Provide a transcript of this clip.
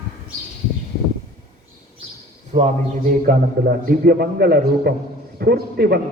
స్వామి వివేకానందుల దివ్యమంగళ రూపం స్ఫూర్తివంత.